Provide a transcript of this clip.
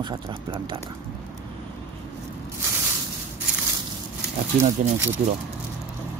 A trasplantar. Aquí no tienen futuro.